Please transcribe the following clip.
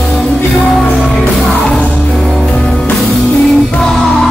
Miłość i fałsz.